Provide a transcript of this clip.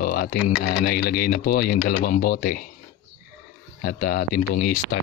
So ating nailagay na po yung dalawang bote. At ating pong i-start.